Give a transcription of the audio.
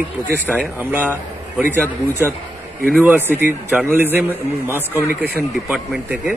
প্রচেষ্টায় আমরা হরিচাঁদ গুরুচাঁদ ইউনিভার্সিটির জার্নালিজম এবং মাস কমিউনিকেশন ডিপার্টমেন্ট থেকে।